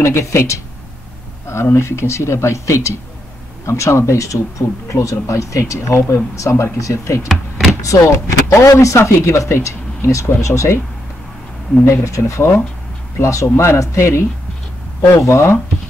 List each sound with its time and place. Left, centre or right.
0.0 s speech: left
1.5 s speech: left
11.8 s speech: left